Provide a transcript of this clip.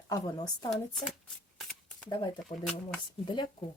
А воно станеться. Давайте подивимось, для кого.